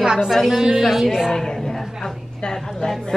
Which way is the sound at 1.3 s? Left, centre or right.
Centre.